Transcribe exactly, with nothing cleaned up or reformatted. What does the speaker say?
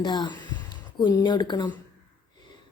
എന്താ കുഞ്ഞെടുക്കണം.